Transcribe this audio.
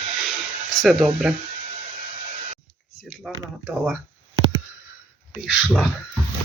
Все добре. Світлана готова. Пішла.